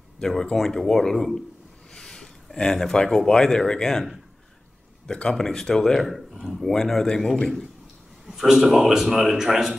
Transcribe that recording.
They were going to Waterloo. And if I go by there again, the company's still there. When are they moving? First of all, it's not a transport.